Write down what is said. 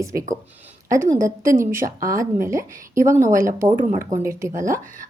ಬೇಯಿಸಬೇಕು. ಅದು ಒಂದು 10 ನಿಮಿಷ ಆದಮೇಲೆ ಇವಾಗ ನಾವೆಲ್ಲ ಪೌಡ್ರು ಮಾಡ್ಕೊಂಡಿರ್ತೀವಲ್ಲ.